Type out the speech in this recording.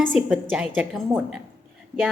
50 ปัจจัยจากทั้งหมดน่ะ